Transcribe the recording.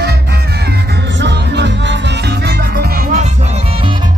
Chiquita con.